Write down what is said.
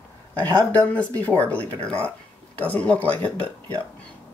I have done this before, believe it or not. Doesn't look like it, but yep.